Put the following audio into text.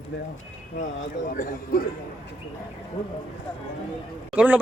करू.